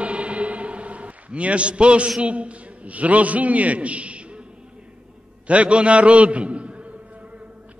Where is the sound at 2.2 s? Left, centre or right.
Right.